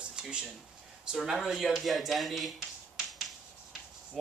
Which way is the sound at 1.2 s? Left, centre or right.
Centre.